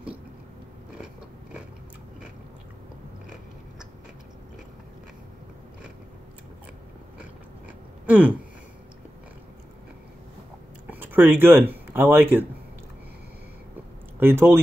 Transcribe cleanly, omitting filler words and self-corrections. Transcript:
It's pretty good. I like it. I can totally